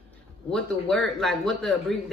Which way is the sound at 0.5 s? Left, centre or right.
Centre.